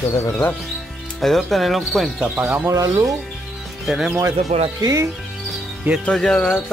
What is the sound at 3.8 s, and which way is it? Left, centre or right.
Speech, centre.